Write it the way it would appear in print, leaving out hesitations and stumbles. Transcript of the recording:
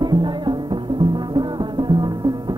(no speech)